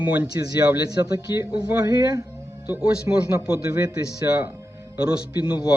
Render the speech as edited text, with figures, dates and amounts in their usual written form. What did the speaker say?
Ремонті з'являться такі ваги, то ось можна подивитися розпінування.